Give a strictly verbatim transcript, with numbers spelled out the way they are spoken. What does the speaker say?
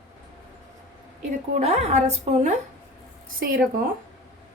இது கூட அரை ஸ்பூனு சீரகம்.